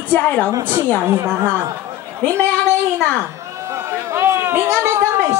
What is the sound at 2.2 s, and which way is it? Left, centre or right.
Speech, left.